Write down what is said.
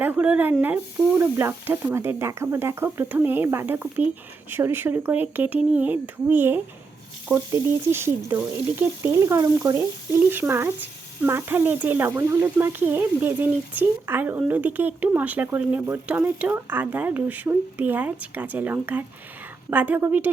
তাড়াহুড়ো রান্নার পুরো ব্লগটা তোমাদের দেখাবো। দেখো, প্রথমে বাঁধাকপি সরু সরু করে কেটে নিয়ে ধুয়ে করতে দিয়েছি সিদ্ধ। এদিকে তেল গরম করে ইলিশ মাছ মাথা লেজে লবণ হলুদ মাখিয়ে ভেজে নিচ্ছি। আর অন্যদিকে একটু মশলা করে নেব, টমেটো, আদা, রসুন, পেঁয়াজ, কাঁচা লঙ্কার। বাঁধাকপিটা।